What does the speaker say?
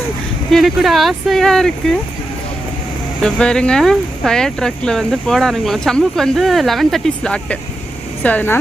எனக்கு கூட ஆசையாக இருக்குது. பாருங்க, ஃபயர் ட்ரக்கில் வந்து போட ஆரம்பிக்கலாம். சம்முக்கு வந்து 11:30 ஸ்லாட்டு. ஸோ அதனால்.